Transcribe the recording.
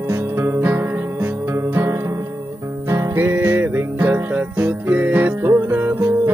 Que venga hasta sus pies con amor.